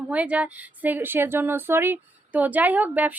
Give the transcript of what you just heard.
হয়ে যায়, সেজন্য সরি। তো যাই হোক, ব্যবসা।